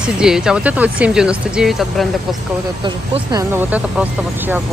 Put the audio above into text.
9. А вот это вот 7,99 от бренда Costco. Вот это тоже вкусное, но вот это просто вообще огонь.